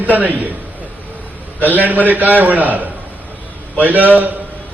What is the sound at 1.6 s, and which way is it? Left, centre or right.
A man's voice, right.